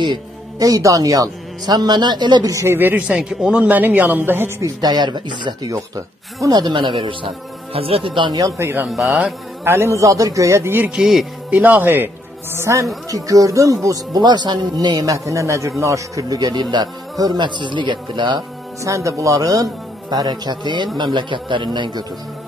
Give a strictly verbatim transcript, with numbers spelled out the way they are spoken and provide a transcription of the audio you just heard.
Ey Daniyal, sən mənə elə bir şey verirsən ki, onun mənim yanımda heç bir dəyər və izzəti yoxdur. Bu nədir mənə verirsən? Həzrəti Daniyal peyğəmbər əlini uzadır göyə, deyir ki, İlahi, sən ki gördün bu, bunlar sənin nemətinə nə cür naşükürlük eləyirlər, hörmətsizlik etdilər. Sən də bunların bərəkətin məmləkətlərindən götür.